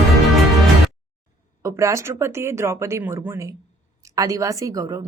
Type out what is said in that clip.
ઉપરાષ્ટ્રપતિએ દ્રૌપદી મુર્મુને આદિવાસી ગૌરવનું.